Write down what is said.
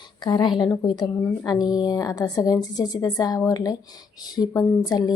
काय राहायला नको इथं म्हणून. आणि आता सगळ्यांचं ज्याचे त्याचं आवरलं आहे. ही पण चालली.